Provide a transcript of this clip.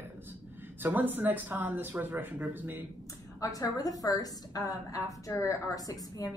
Is. So when's the next time this Resurrection Group is meeting? October the 1st, after our 6 p.m.